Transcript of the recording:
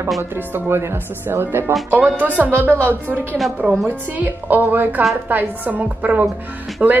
Trebalo 300 godina sa selotepom. Ovo tu sam dobila od curke na promociji. Ovo je karta iz samog prvog.